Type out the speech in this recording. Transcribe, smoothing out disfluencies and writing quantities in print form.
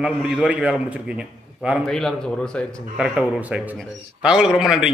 நாள் முடிஞ்சு இது வரைக்கும் வேலை முடிச்சிருக்கீங்க. வாரம் தையல் ஆரம்பிச்சு ஒரு வருஷம் ஆயிடுச்சுங்க. கரெக்டாக ஒரு வருஷம் ஆயிடுச்சுங்க. தகவலுக்கு ரொம்ப நன்றி.